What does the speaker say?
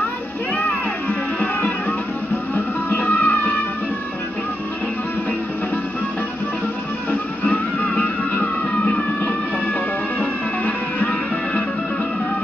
(no speech)